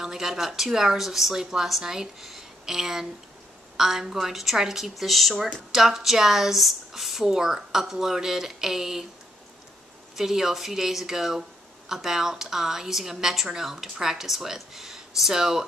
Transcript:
I only got about 2 hours of sleep last night, and I'm going to try to keep this short. DocJazz 4 uploaded a video a few days ago about using a metronome to practice with. So